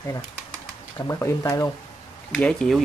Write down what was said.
Đây nè, cầm rất là im tay luôn, dễ chịu.